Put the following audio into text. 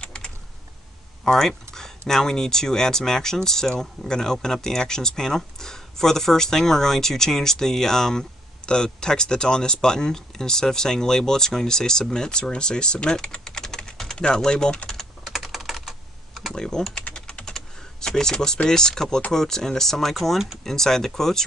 Alright, now we need to add some actions, so I'm going to open up the actions panel. For the first thing, we're going to change the text that's on this button. Instead of saying label, it's going to say submit. So we're going to say submit dot label label space equals space, a couple of quotes, and a semicolon. Inside the quotes,